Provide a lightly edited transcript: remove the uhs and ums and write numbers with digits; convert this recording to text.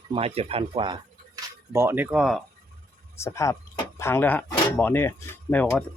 ไม้7,000กว่า เบาะนี่ก็ สภาพพังแล้วฮะเบาะนี่ไม่บอกว่า